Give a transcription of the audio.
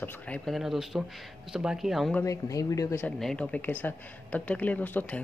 Subscribe कर देना दोस्तों। बाकी आऊँगा मैं एक नई वीडियो के साथ, नए टॉपिक के साथ। तब तक के लिए दोस्तों thanks.